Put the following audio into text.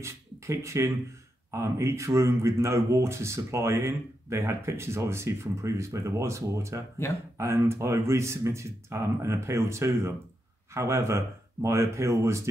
Kitchen, each room with no water supply in. They had pictures, obviously, from previous where there was water. Yeah. And I resubmitted an appeal to them. However, my appeal was